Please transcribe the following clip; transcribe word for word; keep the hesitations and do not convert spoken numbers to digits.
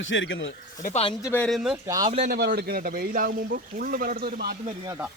കൃഷി ഇരിക്കുന്നത്. ഇവിടെ ഇപ്പൊ അഞ്ച് പേര് ഇന്ന് രാവിലെ തന്നെ വിളവെടുക്കുന്നത് കേട്ടോ. വെയിലാകും മുമ്പ് ഫുള്ള് വിളവെടുത്ത് ഒരു മാറ്റം വരുന്ന കേട്ടോ.